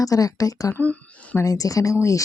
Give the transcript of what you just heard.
তার একটাই কারণ, মানে যেখানে ও।